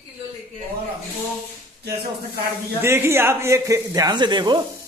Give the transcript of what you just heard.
और हमको कैसे उसने काट दिया। देखिए आप एक ध्यान से देखो।